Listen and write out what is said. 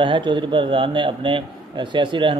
है। चौधरी बरदरान ने अपने सियासी।